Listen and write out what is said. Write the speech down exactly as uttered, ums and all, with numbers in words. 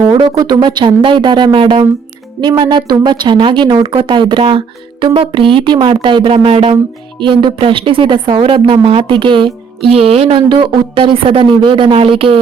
ನೋಡೋಕ್ಕೂ ತುಂಬ ಚಂದ ಇದ್ದಾರೆ ಮೇಡಮ್. ನಿಮ್ಮನ್ನ ತುಂಬ ಚೆನ್ನಾಗಿ ನೋಡ್ಕೋತಾ ಇದ್ರಾ? ತುಂಬ ಪ್ರೀತಿ ಮಾಡ್ತಾ ಇದ್ರಾ ಮೇಡಮ್ ಎಂದು ಪ್ರಶ್ನಿಸಿದ ಸೌರಭ್ನ ಮಾತಿಗೆ ಏನೊಂದು ಉತ್ತರಿಸದ ನಿವೇದನಾಳಿಗೆ.